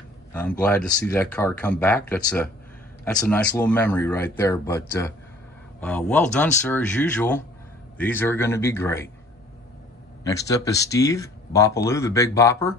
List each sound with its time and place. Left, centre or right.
0.3 s speech: centre
10.2 s speech: centre